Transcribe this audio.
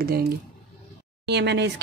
देंगे। ये मैंने इसके।